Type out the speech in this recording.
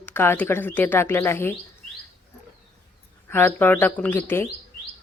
काळा तिखट असं ते टाकलेलं आहे. हळद पावडर टाकून घेते.